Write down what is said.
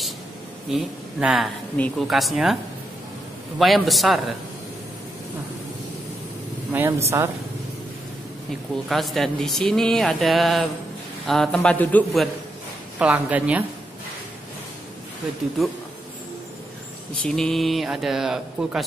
Ini, nah, ini kulkasnya lumayan besar. Lumayan besar. Ini kulkas, dan di sini ada tempat duduk buat pelanggannya. Buat duduk. Di sini ada kulkas.